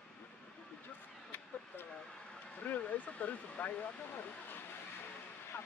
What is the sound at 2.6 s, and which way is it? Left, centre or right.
Speech, left.